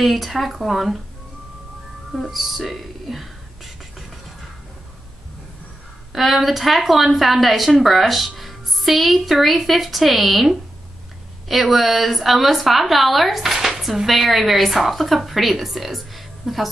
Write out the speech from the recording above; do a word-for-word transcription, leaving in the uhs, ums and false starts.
The Taklon, let's see. Um, the Taklon Foundation Brush C three fifteen. It was almost five dollars. It's very, very soft. Look how pretty this is. Look how